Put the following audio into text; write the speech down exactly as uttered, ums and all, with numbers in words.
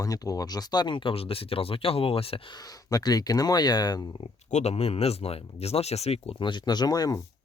Магнітола вже старенька, вже десять разів витягувалася, наклейки немає, кода ми не знаємо. Дізнався свій код. Значить, нажимаємо.